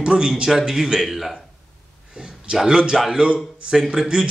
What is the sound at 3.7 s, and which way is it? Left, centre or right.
Speech, centre.